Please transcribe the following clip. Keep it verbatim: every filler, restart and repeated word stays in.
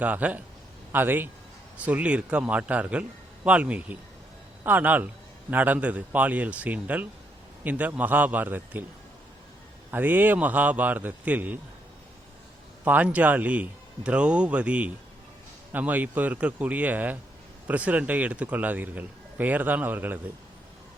அதை சொல்லியிருக்க மாட்டார்கள் வால்மீகி. ஆனால் நடந்தது பாலியல் சீண்டல் இந்த மகாபாரதத்தில். அதே மகாபாரதத்தில் பாஞ்சாலி, திரௌபதி, நம்ம இப்போ இருக்கக்கூடிய பிரசிடெண்ட்டை எடுத்துக்கொள்ளாதீர்கள், பெயர்தான் அவர்களது.